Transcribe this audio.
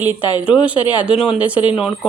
ಇಳಿತಾ ಇದ್ರು. ಸರಿ, ಅದನ್ನು ಒಂದೇ ಸರಿ ನೋಡ್ಕೊಂಡು.